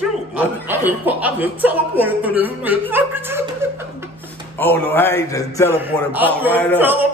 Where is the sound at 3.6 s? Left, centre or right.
Centre.